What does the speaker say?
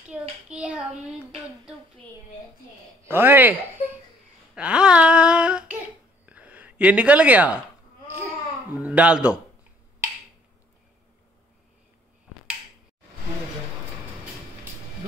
क्योंकि हम दूध पी रहे थे। ओए आ, ये निकल गया, डाल दो।